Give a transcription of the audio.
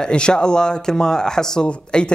ان شاء الله كل ما احصل اي.